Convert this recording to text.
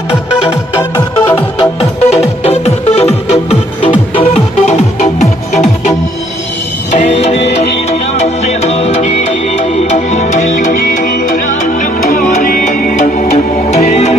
(no speech)